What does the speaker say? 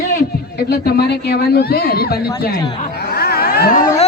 એટલે તમારે કહેવાનું છે હરીબાની ચાય, બરોબર?